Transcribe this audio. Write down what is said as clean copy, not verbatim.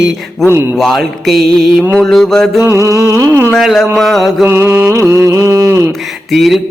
உன் வாழ்க்கை முழுவதும் நலமாகும்.